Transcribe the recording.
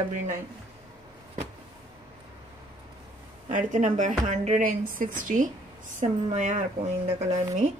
99. அடுத்து நம்பர் 160. செம்மையாக இருக்கும் இந்த கலருமே.